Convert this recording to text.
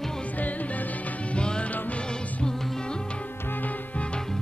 Eller bayram olsun.